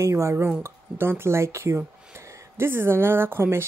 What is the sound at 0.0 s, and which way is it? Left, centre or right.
Speech, right.